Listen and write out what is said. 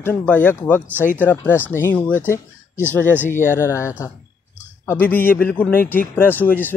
Button बयक वक्त सही तरह प्रेस नहीं हुए थे, जिस वजह से ये एरर आया था। अभी भी ये बिल्कुल नहीं ठीक प्रेस हुए, जिस।